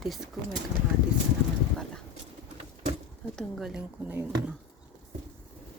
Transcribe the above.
Kamatis ko, may kamatis na naman pala. Tatanggalin ko na yung ano.